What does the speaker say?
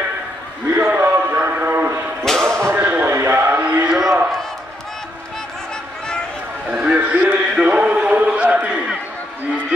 Milan Jan Kraus, Bram van Kessel, ja, inderdaad. En weer de 118. Die.